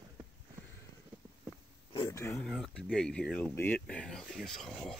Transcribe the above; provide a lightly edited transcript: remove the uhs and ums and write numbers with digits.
Let unhook the gate here a little bit and hook this off.